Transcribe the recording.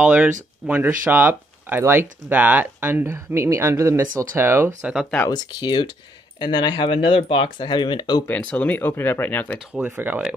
Wondershop. I liked that. And Meet Me Under the Mistletoe. So I thought that was cute. And then I have another box that I haven't even opened. So let me open it up right now because I totally forgot what I